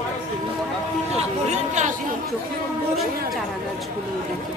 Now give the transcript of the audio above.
ফেরিঘাট থেকে বেরোনোর পথেই চোখে পড়ল সেই চারা গাছগুলোর দিকে।